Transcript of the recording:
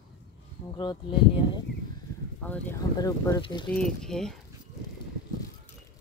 Growth ले लिया है। और यहाँ पर ऊपर पे भी एक है।